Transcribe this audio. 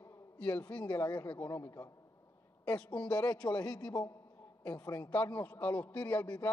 Y el fin de la guerra económica. Es un derecho legítimo enfrentarnos al hostil y arbitrario.